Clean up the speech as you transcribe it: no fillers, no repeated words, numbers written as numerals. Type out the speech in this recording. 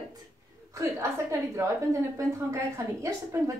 Goed, as ek na die draaipunt in 'n punt gaan kyk, gaan die eerste punt wat